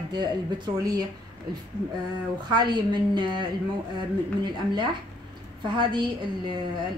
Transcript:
البترولية وخالية من الأملاح. فهذه.